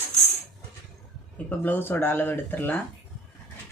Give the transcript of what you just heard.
இப்போ ப்ளவுஸோட அளவு எடுத்துடலாம்.